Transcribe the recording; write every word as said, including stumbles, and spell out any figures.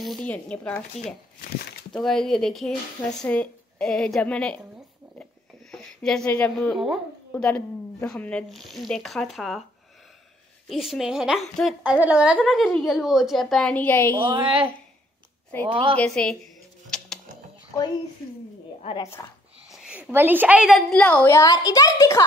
ये प्लास्टिक है। तो गाइस ये देखिए, वैसे जब मैंने जैसे जब उधर हमने देखा था इसमें है ना, तो ऐसा लग रहा था ना कि रियल वॉच है, पहनी जाएगी सही तरीके से। कोई सीन नहीं है यार ऐसा। वलीशा इधर लाओ यार, इधर दिखा।